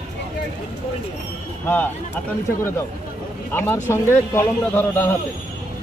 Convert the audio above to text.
হ্যাঁ, হাতটা নিচে করে দাও। আমার সঙ্গে কলমটা ধরো ডান হাতে।